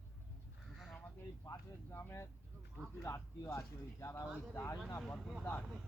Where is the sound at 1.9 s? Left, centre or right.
Left.